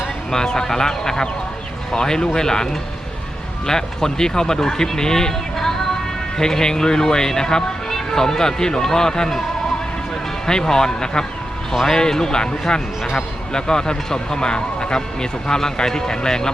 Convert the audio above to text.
มาสักการะนะครับ ขอให้ลูกให้หลาน และคนที่เข้ามาดูคลิปนี้ เฮงเฮงรวยๆนะครับ สมกับที่หลวงพ่อท่าน ให้พรนะครับ ขอให้ลูกหลานทุกท่านนะครับ แล้วก็ท่านผู้ชมเข้ามานะครับ มีสุขภาพร่างกายที่แข็งแรง